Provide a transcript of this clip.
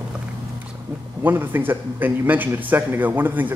One of the things that, and you mentioned it a second ago, one of the things that